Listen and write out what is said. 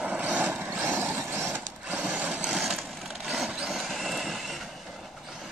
(no speech)